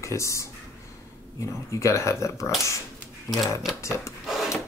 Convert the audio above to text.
Because, you know, you got to have that brush. You got to have that tip.